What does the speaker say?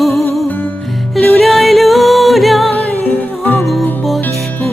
Люляй, люляй, голубочку.